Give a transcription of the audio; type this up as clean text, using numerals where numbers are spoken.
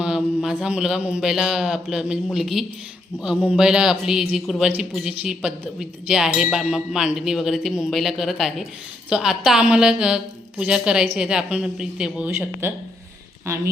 माझा मुलगा मुंबईला आपलं म्हणजे मुलगी मुंबईला आपली जी गुरुवारची पूजेची जे आहे मांडणी वगैरे ती मुंबईला करत आहे. सो आता आम्हाला पूजा करायची आहे, तर आपण इथे बघू शकता आम्ही.